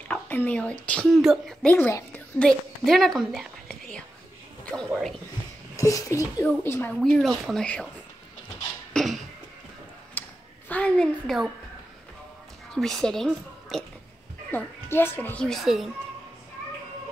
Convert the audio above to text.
And they like teamed up. They left. They're not coming back for this video. Don't worry. This video is my weird elf on the shelf. 5 minutes ago, he was sitting. No, yesterday he was sitting.